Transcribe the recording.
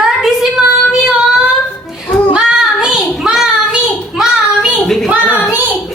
Daddy, si Mommy, oh! Mommy! Mommy! Mommy! Baby, Mommy!